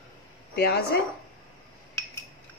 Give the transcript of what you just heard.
प्याज है।